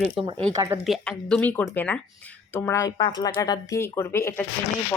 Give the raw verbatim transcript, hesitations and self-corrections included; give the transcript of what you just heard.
তোমরা এই গার্ডার দিয়ে একদমই করবে না, তোমরা ওই পাতলা গার্ডার দিয়েই করবে। এটার জন্যই।